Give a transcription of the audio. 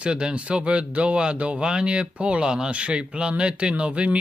Bezprecedensowe doładowanie pola naszej planety nowymi